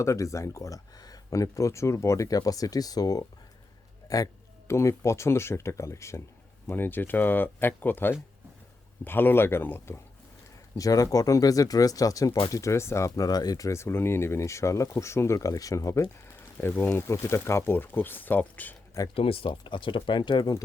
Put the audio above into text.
Design করা, মানে প্রচুর body capacity. So একদমই পছন্দসই একটা কালেকশন, মানে যেটা এক কথায় ভালো লাগার মতো। যারা কটন বেজের ড্রেস চাচ্ছেন, পার্টি ড্রেস, আপনারা এই ড্রেসগুলো নিয়ে নেবেন ইনশাআল্লাহ। খুব সুন্দর কালেকশন হবে এবং প্রতিটা কাপড় খুব সফট, একদমই সফট। আচ্ছা, এটা প্যান্টটা এবং